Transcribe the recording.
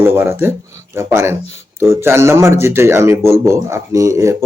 বাড়াতে পারেন। তো 4 নাম্বার যেটাই আমি বলবো, আপনি